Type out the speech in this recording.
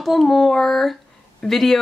Couple more video